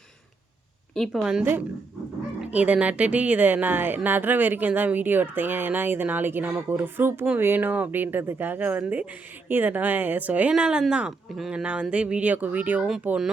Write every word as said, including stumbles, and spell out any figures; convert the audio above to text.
இப்போ வந்து இதை நட்டுட்டு இதை நான் நடுற வரைக்கும் தான் வீடியோ எடுத்தேன். ஏன்னா இது நாளைக்கு நமக்கு ஒரு ப்ரூஃபும் வேணும் அப்படின்றதுக்காக வந்து இதை நான் சுயநலம்தான். நான் வந்து வீடியோக்கு வீடியோவும் போடணும்.